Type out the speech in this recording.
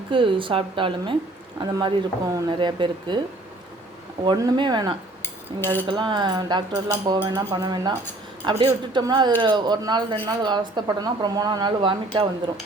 சாப்பிட்டாலுமே அந்த மாதிரி இருக்கும் நிறையா பேருக்கு. ஒன்றுமே வேணாம், நீங்கள் அதுக்கெல்லாம் டாக்டர்லாம் போக வேணாம், பண்ண வேண்டாம். அப்படியே விட்டுட்டோம்னா அது ஒரு நாள் 2 நாள் அவஸ்தைப்படணும், அப்புறம் மூணாவது நாள் வாமிட்டாக வந்துடும்.